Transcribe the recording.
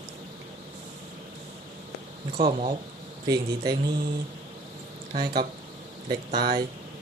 ขอมอบเพลงที่แต่งนี้ ให้กับ เด็กใต้